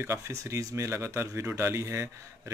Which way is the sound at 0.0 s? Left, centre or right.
Right.